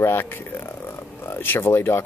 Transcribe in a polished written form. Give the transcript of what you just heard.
Rack, Chevrolet.